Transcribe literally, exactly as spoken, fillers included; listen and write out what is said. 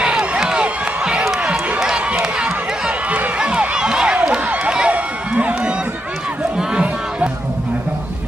หายครับ